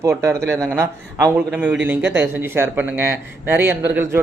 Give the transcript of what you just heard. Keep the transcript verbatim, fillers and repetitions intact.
வட்டாரத்தில் இருந்தாங்கன்னா அவங்களுக்கு நம்ம வீடியோ லிங்கை தயவு செஞ்சு ஷேர் பண்ணுங்கள். நிறைய நண்பர்கள்.